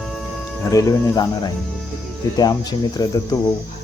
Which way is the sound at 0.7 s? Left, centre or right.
Centre.